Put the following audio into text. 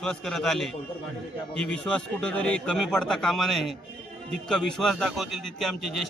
विश्वास करत आले. ही विश्वास कुठेतरी कमी पडता कामा नये. जितका विश्वास दाखवतील तितके आमचे ज्येष्ठ.